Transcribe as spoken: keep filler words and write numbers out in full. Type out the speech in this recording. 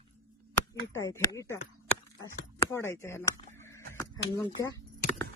इटा आहेत ह्या इटा असं फोडायच्या ह्याला आणि मग त्या.